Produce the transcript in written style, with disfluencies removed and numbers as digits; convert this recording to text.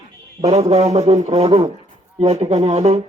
बऱ्याच गावामधील खेळाडू या ठिकाणी आले.